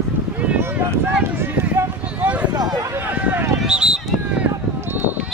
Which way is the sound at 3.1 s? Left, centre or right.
Right.